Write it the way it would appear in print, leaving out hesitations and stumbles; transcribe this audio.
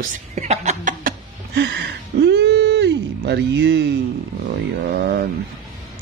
Uy, Mario. O, yan.